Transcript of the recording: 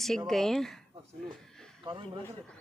सीख गए हैं।